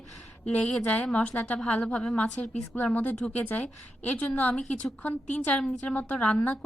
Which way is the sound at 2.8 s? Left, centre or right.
Left.